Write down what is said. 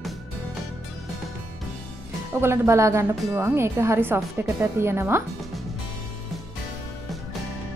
ඔයගොල්ලන්ට බලා ගන්න පුළුවන් ඒක හරි සොෆ්ට් එකට තියෙනවා.